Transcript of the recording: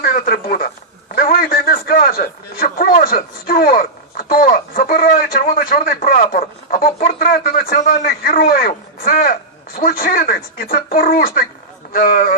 На трибунах не вийде і не скаже, що кожен стюард, хто забирає червоно-чорний прапор або портрети національних героїв, це злочинець і це порушник.